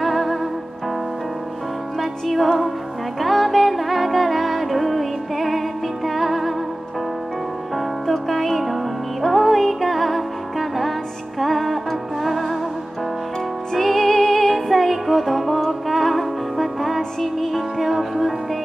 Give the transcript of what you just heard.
街を眺めながら歩いてみた。都会の匂いが悲しかった。小さい子供が私に手を振って。